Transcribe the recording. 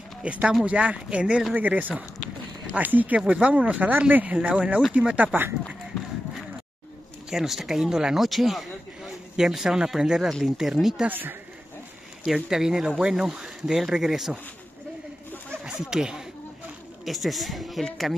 Estamos ya en el regreso. Así que pues vámonos a darle en la última etapa. Ya nos está cayendo la noche. Ya empezaron a prender las linternitas. Y ahorita viene lo bueno del regreso. Así que este es el camino.